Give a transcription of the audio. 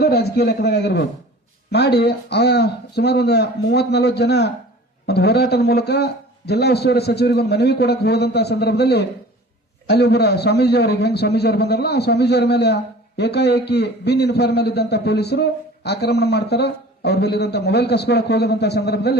ರಾಜಕೀಯ ಲೆಕ್ಕದಾಗ ಆಗಿರ್ಬೋದು. ಮಾಡಿ ಆ ಸುಮಾರು ಒಂದು 30-40 ಜನ ಒಂದು ಹೋರಾಟದ ಮೂಲಕ ಜಿಲ್ಲಾ ಉಸ್ತುವಾರಿ ಸಚಿವರಿಗೆ ಒಂದು ಮನವಿ ಕೊಡಕ್ಕೆ ಹೋದಂತ ಸಂದರ್ಭದಲ್ಲಿ ಅಲ್ಲಿ ಒಬ್ಬರ ಸ್ವಾಮೀಜಿ ಅವರಿಗೆ, ಹೆಂಗ್ ಸ್ವಾಮೀಜಿ ಅವರು ಬಂದಾರಲ್ಲ, ಆ ಸ್ವಾಮೀಜಿಯವರ ಮೇಲೆ ಏಕಾಏಕಿ ಬಿನ್ ಯೂನಿಫಾರ್ಮ್ ಅಲ್ಲಿ ಇದ್ದಂತ ಪೊಲೀಸರು ಆಕ್ರಮಣ ಮಾಡ್ತಾರ. ಅವ್ರ ಮೇಲೆ ಇರುವಂತ ಮೊಬೈಲ್ ಕಸ್ಕೊಳಕ್ ಹೋಗದಂತ ಸಂದರ್ಭದಲ್ಲಿ.